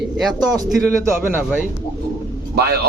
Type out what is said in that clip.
এত অস্থির হলে তো হবে না ভাই। ভাই।